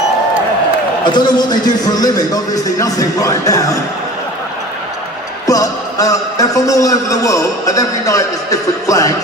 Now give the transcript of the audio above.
I don't know what they do for a living, obviously nothing right now. But they're from all over the world, and every night there's different flags.